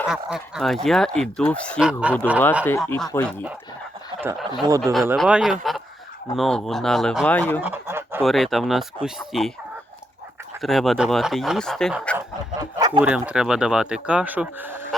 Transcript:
А я іду всіх годувати і поїти. Так, воду виливаю, нову наливаю. Корита в нас пусті. Треба давати їсти. Курям треба давати кашу.